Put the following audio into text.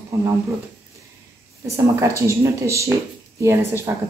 Pun la umplut. Lăsăm măcar 5 minute și ele să-și facă.